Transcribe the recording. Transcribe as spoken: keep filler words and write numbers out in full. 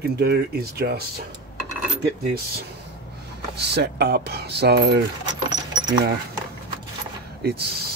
Can do is just get this set up so, you know, it's